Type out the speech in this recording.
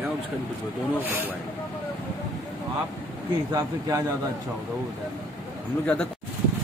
और उसका भी कुछ दोनों लगवाएंगे। आपके हिसाब से क्या ज़्यादा अच्छा होगा वो बताइए। हम लोग ज़्यादा।